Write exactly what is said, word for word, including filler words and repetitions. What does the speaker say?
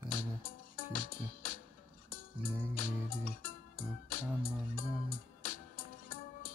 Better keep the negative up my mind.